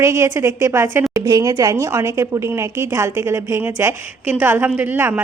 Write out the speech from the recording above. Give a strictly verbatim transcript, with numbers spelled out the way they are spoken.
গিয়েছে, দেখতে পাচ্ছেন ভেঙে যায়নি। অনেকের পুডিং নাকি ঢালতে গেলে ভেঙে যায়, কিন্তু আলহামদুলিল্লাহ আমার।